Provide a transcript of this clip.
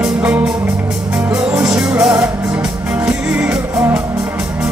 Close your eyes, clear your heart.